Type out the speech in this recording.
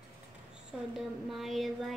So my device.